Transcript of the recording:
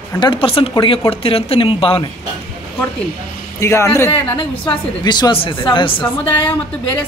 100% ಕೊಡುಗೆ ಕೊಡ್ತೀರಿ ಅಂತ ನಿಮ್ಮ ಭಾವನೆ? ಕೊಡ್ತೀನಿ. ಈಗ ಅಂದ್ರೆ ನನಗೆ ವಿಶ್ವಾಸ ಇದೆ. ವಿಶ್ವಾಸ ಇದೆ. ಸಮುದಾಯ ಮತ್ತು ಬೇರೆ.